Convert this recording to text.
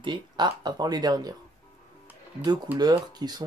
Ah, à part les dernières. Deux couleurs qui sont